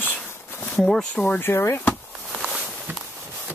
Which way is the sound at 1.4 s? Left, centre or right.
Left.